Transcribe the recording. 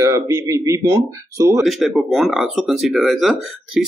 BBB bond. So this type of bond also considered as a 3